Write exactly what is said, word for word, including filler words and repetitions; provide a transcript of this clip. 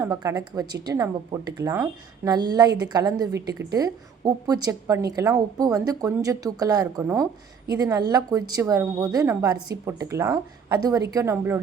நம்ம கணக்கு வச்சுட்டு நம்ம போட்டுக்கலாம். நல்லா இது கலந்து விட்டுக்கிட்டு உப்பு செக் பண்ணிக்கலாம். உப்பு வந்து கொஞ்சம் தூக்கலாக இருக்கணும். இது நல்லா கொதித்து வரும்போது நம்ம அரிசி போட்டுக்கலாம். அது வரைக்கும் நம்மளோட.